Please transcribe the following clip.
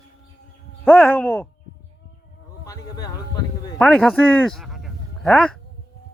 হ্যাঁ হ্যাঁ, পানি খাচ্ছিস? হ্যাঁ।